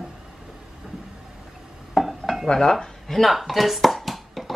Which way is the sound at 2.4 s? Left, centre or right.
Left.